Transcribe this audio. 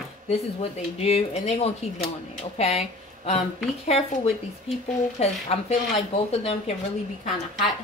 This is what they do, and they're going to keep doing it, okay? Be careful with these people because I'm feeling like both of them can really be kind of hot.